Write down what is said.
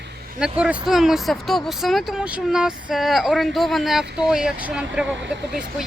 Не користуємося автобусами, тому що в нас орендоване авто, і якщо нам треба буде кудись поїхати.